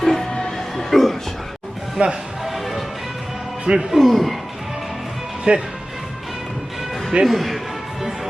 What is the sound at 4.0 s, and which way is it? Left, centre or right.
Speech, centre.